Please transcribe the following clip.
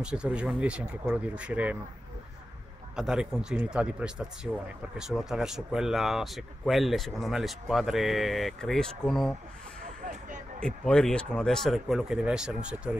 Un settore giovanile sia anche quello di riuscire a dare continuità di prestazione, perché solo attraverso quelle secondo me le squadre crescono e poi riescono ad essere quello che deve essere un settore.